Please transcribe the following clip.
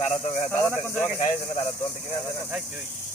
তারা তো দোকান খাইছে না, তারা দোকান থেকে কিনে আনছে না। খাইছি।